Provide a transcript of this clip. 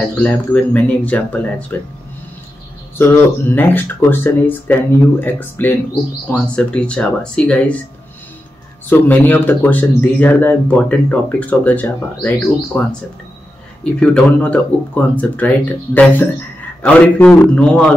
As well. I have given many example as well. So next question is, can you explain OOP concept in Java? See guys, so many of the question, these are the important topics of the Java, right? OOP concept. If you don't know the OOP concept, right, then, or if you know